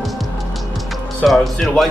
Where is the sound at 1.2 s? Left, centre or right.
Centre.